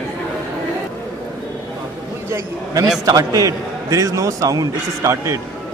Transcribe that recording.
भूल जाइए। Ma'am, started. There is no sound. It's started.